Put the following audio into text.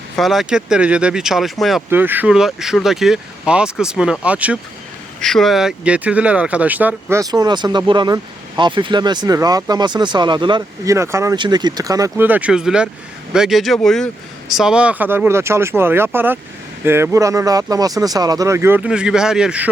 Felaket derecede bir çalışma yaptı. Şuradaki ağız kısmını açıp şuraya getirdiler arkadaşlar ve sonrasında buranın hafiflemesini, rahatlamasını sağladılar. Yine kanalın içindeki tıkanıklığı da çözdüler ve gece boyu sabaha kadar burada çalışmalar yaparak buranın rahatlamasını sağladılar. Gördüğünüz gibi her yer şu